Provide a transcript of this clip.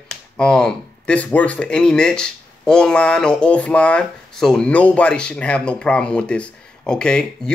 This works for any niche, online or offline, so nobody shouldn't have no problem with this, okay?